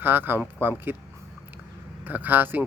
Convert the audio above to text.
ฆ่าความคิด ถ้าฆ่าสิ่ง